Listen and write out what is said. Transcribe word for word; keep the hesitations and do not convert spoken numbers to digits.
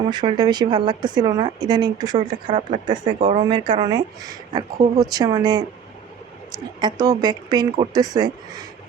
আমার শরীরটা বেশি ভালো লাগতেছিল না, ইদানিং একটু শরীরটা খারাপ লাগতেছে গরমের কারণে। আর খুব হচ্ছে মানে এত ব্যাক পেইন করতেছে।